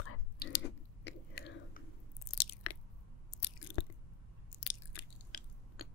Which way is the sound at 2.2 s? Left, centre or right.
Left.